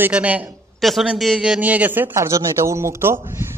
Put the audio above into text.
এখানে পেছনের দিকে নিয়ে গেছে, তার জন্য এটা উন্মুক্ত।